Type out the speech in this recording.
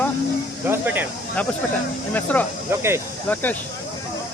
ದೋಸಪೇಟೆ. ದಾಬಸ್ಪೇಟೆ. ನಿಮ್ಮ ಹೆಸರು? ಲೋಕೇಶ್. ಲೋಕೇಶ್.